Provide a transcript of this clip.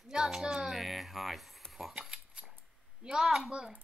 Iată! Doamne, hai, fuck. Eu am, bă.